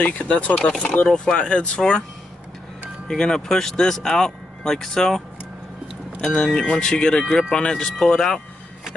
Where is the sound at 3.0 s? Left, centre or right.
Centre.